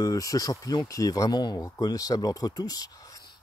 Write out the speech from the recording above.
Ce champignon qui est vraiment reconnaissable entre tous.